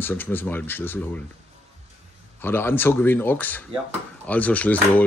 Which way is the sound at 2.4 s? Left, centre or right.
Centre.